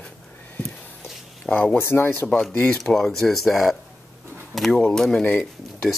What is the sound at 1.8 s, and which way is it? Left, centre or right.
Speech, left.